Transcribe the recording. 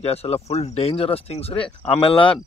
Gas ಎಲ್ಲ full dangerous things ರೀ. ಆಮೇಲೆ.